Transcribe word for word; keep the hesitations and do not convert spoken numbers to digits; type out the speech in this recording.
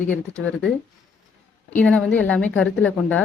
அதிகரித்துட்டு வருது. இதனை வந்து எல்லாமே கருத்தில் கொண்டா.